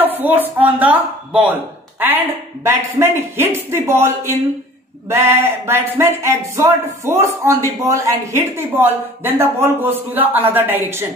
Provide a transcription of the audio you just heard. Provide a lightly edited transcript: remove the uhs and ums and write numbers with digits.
Force on the ball and batsman hits the ball in, batsman exert force on the ball and hit the ball, then the ball goes to the another direction.